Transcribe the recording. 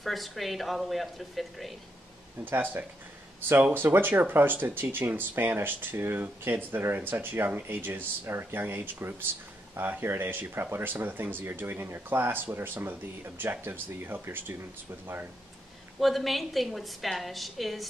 First grade all the way up through fifth grade. Fantastic. So what's your approach to teaching Spanish to kids that are in such young ages or young age groups here at ASU Prep? What are some of the things that you're doing in your class? What are some of the objectives that you hope your students would learn? Well, the main thing with Spanish is